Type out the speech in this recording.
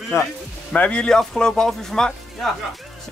Nou, maar hebben jullie afgelopen half uur vermaakt? Ja.